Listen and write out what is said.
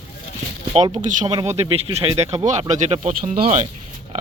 অল্প কিছু সময়ের মধ্যে বেশ কিছু শাড়ি দেখাবো, আপনার যেটা পছন্দ হয়।